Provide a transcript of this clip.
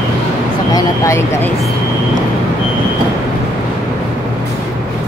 Sakay na tayo, guys.